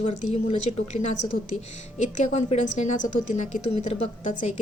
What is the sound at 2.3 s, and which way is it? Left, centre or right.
Speech, left.